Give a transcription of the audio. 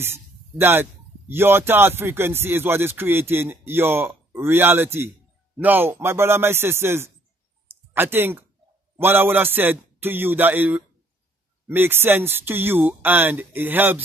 That your thought frequency is what is creating your reality. Now, my brother and my sisters, I think what I would have said to you that it makes sense to you and it helps.